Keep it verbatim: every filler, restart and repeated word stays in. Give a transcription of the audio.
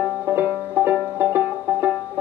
(no speech)